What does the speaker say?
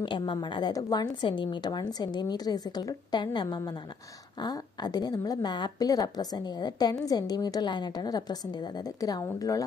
mm ആണ്. അതായത് 1 centimetre, 1 centimetre is equal to 10 mm എന്നാണ്. അതിനെ നമ്മൾ മാപ്പിൽ റെപ്രസെൻറ്റ് ചെയ്തത് 10 സെൻറ്റിമീറ്റർ ലൈനായിട്ടാണ് റെപ്രസെൻറ്റ് ചെയ്തത്. അതായത് ഗ്രൗണ്ടിലുള്ള